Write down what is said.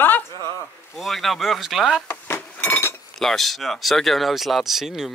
Ja. Hoor ik nou burgers klaar? Lars, Ja. Zou ik jou nou eens laten zien nu?